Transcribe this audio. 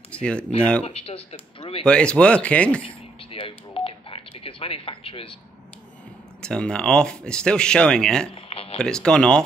See, no, How much does the brewing but it's working. Contribute to the overall impact? Because manufacturers Turn that off. It's still showing it, but it's gone off.